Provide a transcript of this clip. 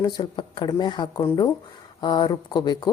ಸ್ವಲ್ಪ ಕಡಿಮೆ ಹಾಕ್ಕೊಂಡು ರುಬ್ಕೋಬೇಕು.